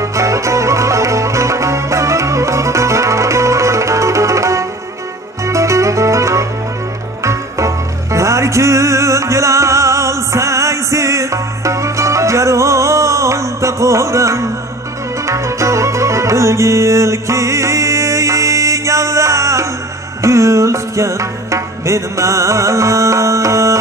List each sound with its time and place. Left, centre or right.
0.0 s music: right